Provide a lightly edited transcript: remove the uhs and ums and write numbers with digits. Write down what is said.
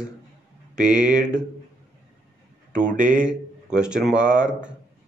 Paid today?